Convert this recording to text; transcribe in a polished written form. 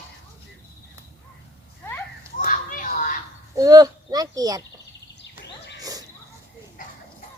เออ น่าเกลียด